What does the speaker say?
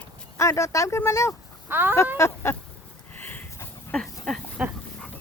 อ่ะโดดตามขึ้นมาเร็ว อ้าว